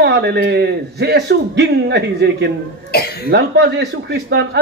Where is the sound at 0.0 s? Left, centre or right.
Right.